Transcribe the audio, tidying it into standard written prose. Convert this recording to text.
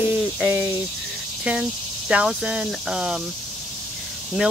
A 10,000